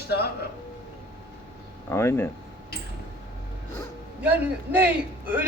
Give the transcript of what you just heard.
İşte abi. Aynen. Yani ne öyle.